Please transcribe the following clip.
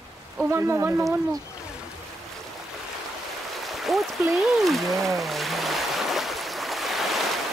Oh, one more, one more, one more. Oh, it's playing. Yeah.